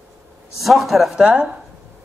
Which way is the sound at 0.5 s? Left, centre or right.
Centre.